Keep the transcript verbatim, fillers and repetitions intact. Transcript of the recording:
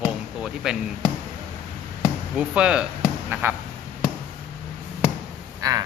พงตัวที่เป็น วูฟเฟอร์นะครับ อ่า